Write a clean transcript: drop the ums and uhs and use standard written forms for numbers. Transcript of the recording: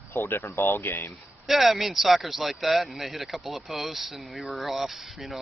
Whole different ball game. Yeah, I mean, soccer's like that, and they hit a couple of posts, and we were off,